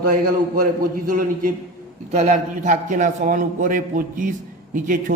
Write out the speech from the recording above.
হয়ে গেল, উপরে 25 হলো, নিচে তাহলে আর কিছু থাকছে না, সমান উপরে 25 নিচে।